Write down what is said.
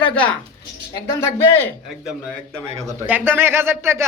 টাকা একদম থাকবে? একদম না, একদম 1000 টাকা। একদম 1000 টাকা।